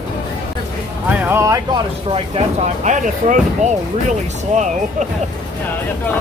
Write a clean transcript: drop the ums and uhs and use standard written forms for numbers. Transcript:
I got a strike that time. I had to throw the ball really slow. Yeah, I.